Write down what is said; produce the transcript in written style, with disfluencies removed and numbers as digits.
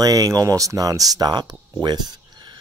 Playing almost non-stop with